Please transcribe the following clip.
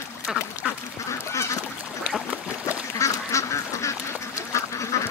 (no speech)